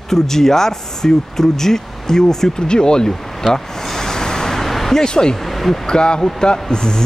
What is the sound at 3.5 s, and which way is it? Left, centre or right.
Vehicle, centre.